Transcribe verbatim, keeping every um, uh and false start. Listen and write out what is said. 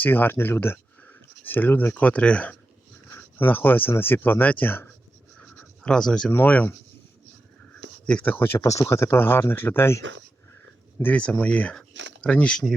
Всі гарні люди. Всі люди, котрі знаходяться на цій планеті разом зі мною. Ті, хто хоче послухати про гарних людей, дивіться мої ранішні.